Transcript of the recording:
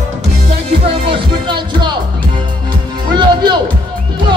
Thank you very much. Good night, y'all. We love you.